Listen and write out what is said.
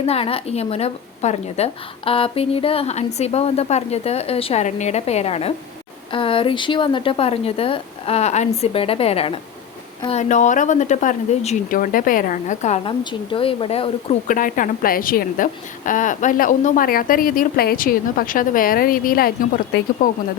എന്നാണ് യമുന പറഞ്ഞത്. പിന്നീട് അൻസിബ വന്ന് പറഞ്ഞത് ശരണ്യയുടെ പേരാണ്. ഋഷി വന്നിട്ട് പറഞ്ഞത് അൻസിബയുടെ പേരാണ്. നോറ വന്നിട്ട് പറഞ്ഞത് ജിൻറ്റോന്റെ പേരാണ്. കാരണം ജിൻറ്റോ ഇവിടെ ഒരു ക്രൂക്കഡായിട്ടാണ് പ്ലേ ചെയ്യുന്നത്. വല്ല ഒന്നും അറിയാത്ത രീതിയിൽ പ്ലേ ചെയ്യുന്നു, പക്ഷെ അത് വേറെ രീതിയിലായിരിക്കും പുറത്തേക്ക് പോകുന്നത്.